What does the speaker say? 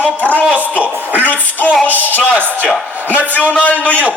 Просто людського щастя, національної.